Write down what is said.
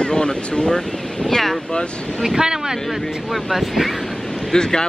Go on a tour? Yeah. Tour bus? We kind of want to do a tour bus. This guy